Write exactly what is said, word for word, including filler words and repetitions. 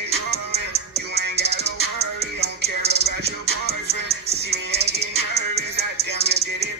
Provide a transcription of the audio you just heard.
Ignoring. You ain't gotta worry, don't care about your boyfriend. See me and get nervous, I damn near did it.